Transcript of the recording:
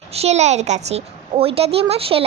সেলাইয়ের কাছে, ওইটা দিয়ে মা সেলাই।